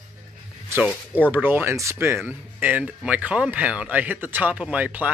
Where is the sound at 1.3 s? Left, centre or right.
Right.